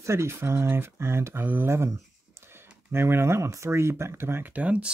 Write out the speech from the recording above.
35 and 11. No win on that one. 3 back-to-back duds.